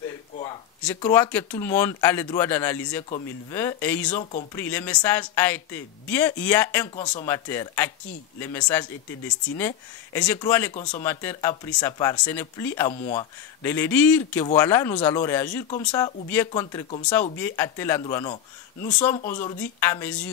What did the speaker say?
Faire quoi? Je crois que tout le monde a le droit d'analyser comme il veut et ils ont compris. Le message a été bien. Il y a un consommateur à qui le message était destiné et je crois que le consommateur a pris sa part. Ce n'est plus à moi de le dire que voilà, nous allons réagir comme ça ou bien contre comme ça ou bien à tel endroit. Non. Nous sommes aujourd'hui à mesure.